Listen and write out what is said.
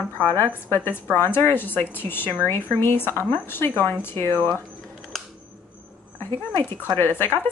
Products, but this bronzer is just like too shimmery for me, so I'm actually going to, I think I might declutter this. I got this